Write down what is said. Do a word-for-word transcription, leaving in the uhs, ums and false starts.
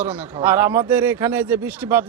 আর আমাদের এখানে যে বৃষ্টিপাত।